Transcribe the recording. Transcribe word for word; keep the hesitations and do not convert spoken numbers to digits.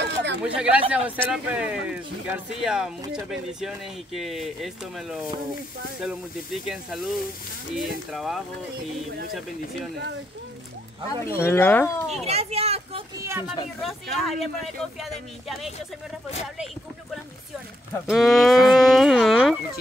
Muchas gracias, José López García, muchas bendiciones y que esto me lo, se lo multiplique en salud y en trabajo y muchas bendiciones. Y gracias a Coqui, a Mami Rosy, a Javier por haber confiado en mí. Ya ves, yo soy muy responsable y cumplo con las misiones. Mm-hmm.